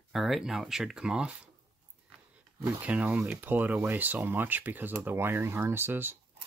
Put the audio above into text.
Alright, now it should come off. We can only pull it away so much because of the wiring harnesses.